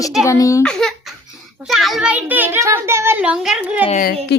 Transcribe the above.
মিষ্টি রানী। চাল বাড়িতে এটার মধ্যে আবার লঙ্কার গুঁড়া দিছে। কি?